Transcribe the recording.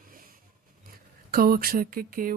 Cow ಅಕ್ಷರಕ್ಕೆ K.